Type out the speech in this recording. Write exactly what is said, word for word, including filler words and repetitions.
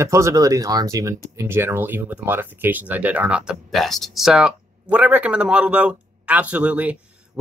The posability in the arms, even in general, even with the modifications I did, are not the best. So, would I recommend the model though? Absolutely.